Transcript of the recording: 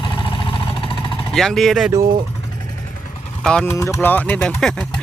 ยังดีได้ดู ตอนยกล้อนิดนึง